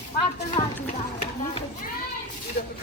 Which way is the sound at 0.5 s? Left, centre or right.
Centre.